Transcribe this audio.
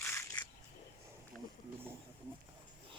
Lubong sa tunga.